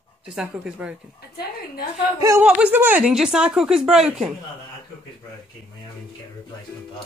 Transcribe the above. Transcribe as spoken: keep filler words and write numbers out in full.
Just our cooker's broken. I don't know. Pill, what was the wording? Just our cooker's broken. Something like that. Our cooker's broken. We're having to get a replacement part.